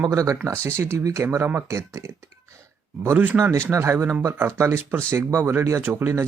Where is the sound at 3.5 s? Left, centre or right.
Right.